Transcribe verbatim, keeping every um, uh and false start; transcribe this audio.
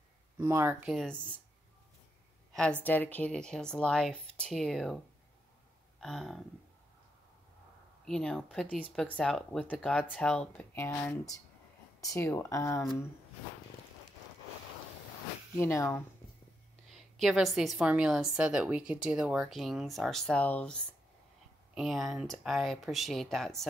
Mark is has dedicated his life to, um, you know, put these books out with the God's help and to, um, you know, give us these formulas so that we could do the workings ourselves. And I appreciate that so.